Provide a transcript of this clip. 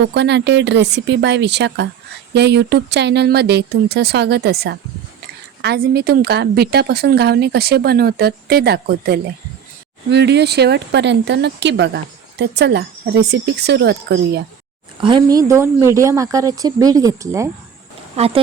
कोकणाटेड recipe bye Vishakha या YouTube चॅनलमध्ये तुमचं स्वागत असा. आज मी तुमका बीटापासून घावणे कसे बनवतात ते दाखवतले. व्हिडिओ शेवटपर्यंत नक्की बघा. तर चला, रेसिपीक सुरुवात करूया. हय मी दोन मीडियम आकाराचे बीट घेतले. आता.